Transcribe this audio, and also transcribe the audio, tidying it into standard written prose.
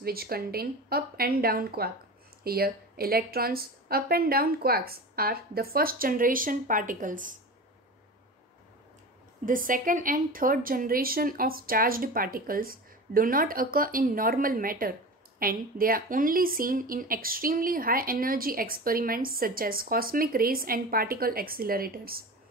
Which contain up and down quark. Here, electrons, up and down quarks are the first generation particles. The second and third generation of charged particles do not occur in normal matter and they are only seen in extremely high energy experiments such as cosmic rays and particle accelerators.